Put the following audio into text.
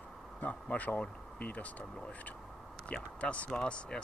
Na, mal schauen, wie das dann läuft. Ja, das war's erst.